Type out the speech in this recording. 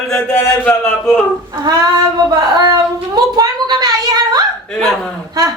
જતા રહ્યા બાપુ. હા બાબા, હું ફોન મૂક, અમે આવીએ હાલ હો. એ હા. હા.